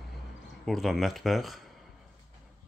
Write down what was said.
Burada mətbəx.